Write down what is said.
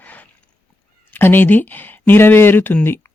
అనేది నెరవేరుతుంది.